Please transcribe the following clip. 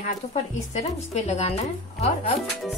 हाथों पर इस तरह इस पे लगाना है और अब।